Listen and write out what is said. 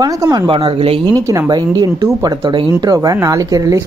வணக்கம் அன்பானவர்களே, இன்னைக்கு நம்ம இந்தியன் 2 படத்தோட இன்ட்ரோவை நாளைக்கு ரிலீஸ்.